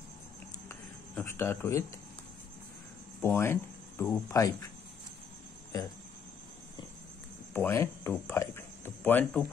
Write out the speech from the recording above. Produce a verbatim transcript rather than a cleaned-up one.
Now start with point two five. Here point two five. So point two.